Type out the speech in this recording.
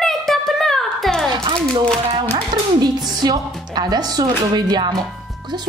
Top Knot! Allora, un altro indizio. Adesso lo vediamo. Cos'è